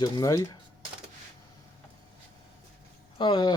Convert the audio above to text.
Dziennej. Ale